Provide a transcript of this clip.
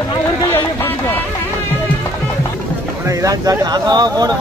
இதான்.